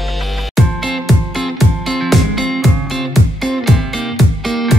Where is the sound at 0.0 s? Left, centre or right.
Centre.